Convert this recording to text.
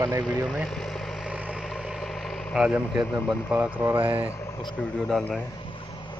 नए वीडियो में। आज हम खेत में बंद पाड़ा करवा रहे हैं, उसकी वीडियो डाल रहे हैं।